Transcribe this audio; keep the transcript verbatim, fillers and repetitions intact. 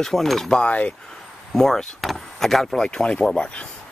This one is by Morris. I got it for like twenty-four bucks.